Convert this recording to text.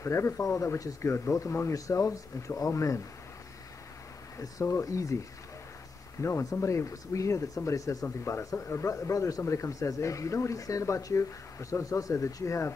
But ever follow that which is good, both among yourselves and to all men. It's so easy. You know, when we hear that somebody says something about us, a brother or somebody comes and says, hey, do you know what he's saying about you? Or so-and-so said that you have